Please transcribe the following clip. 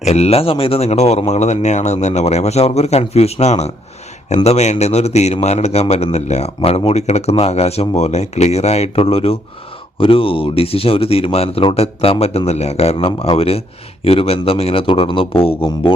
എല്ലാ സമയത്തും നിങ്ങളുടെ ഓർമ്മകൾ തന്നെയാണ് എന്ന് തന്നെ പറയാം. പക്ഷെ അവർക്കൊരു കൺഫ്യൂഷനാണ്, എന്താ വേണ്ടതെന്നൊരു തീരുമാനം എടുക്കാൻ പറ്റുന്നില്ല. മഴ മൂടിക്കിടക്കുന്ന ആകാശം പോലെ ക്ലിയർ ആയിട്ടുള്ളൊരു ഡിസിഷൻ, ഒരു തീരുമാനത്തിലോട്ട് എത്താൻ പറ്റുന്നില്ല. കാരണം അവർ ഈ ഒരു ബന്ധം ഇങ്ങനെ തുടർന്ന് പോകുമ്പോൾ.